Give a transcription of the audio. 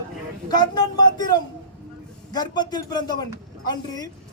கர்ணன் மாத்திரம் கர்ப்பத்தில் பிறந்தவன். அன்று.